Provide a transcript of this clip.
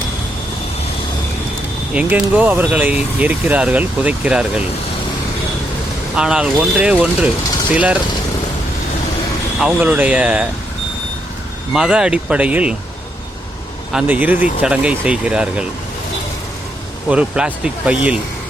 எங்கெங்கோ அவர்களை எரிக்கிறார்கள், புதைக்கிறார்கள். ஆனால் ஒன்றே ஒன்று, சிலர் அவங்களுடைய மத அடிப்படையில் அந்த இறுதிச் சடங்கை செய்கிறார்கள். ஒரு பிளாஸ்டிக் பையில்.